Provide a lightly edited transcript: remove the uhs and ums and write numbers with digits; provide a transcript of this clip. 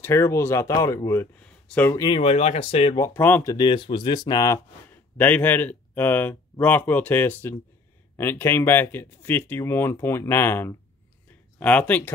Terrible as I thought it would. So anyway, like I said, what prompted this was this knife. Dave had it Rockwell tested, and it came back at 51.9. I think